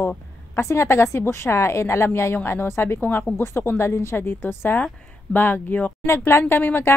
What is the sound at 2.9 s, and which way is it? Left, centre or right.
Speech, left.